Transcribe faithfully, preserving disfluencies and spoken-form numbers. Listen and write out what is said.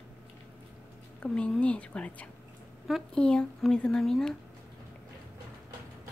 ごめんね、ショコラちゃん。うん、いいよ、お水飲みな。